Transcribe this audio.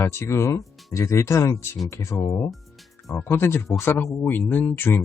지금 이제 데이터는 지금 계속 콘텐츠를 복사를 하고 있는 중입니다.